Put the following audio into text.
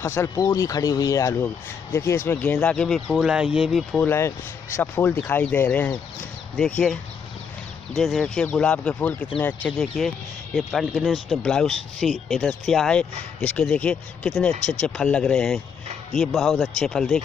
फसल पूरी खड़ी हुई है आलू की। देखिए इसमें गेंदा के भी फूल हैं, ये भी फूल हैं, सब फूल दिखाई दे रहे हैं। देखिए गुलाब के फूल कितने अच्छे। देखिए ये पेंट ब्लाउज सी एरस्थिया है, इसके देखिए कितने अच्छे अच्छे फल लग रहे हैं। ये बहुत अच्छे फल। देखिए।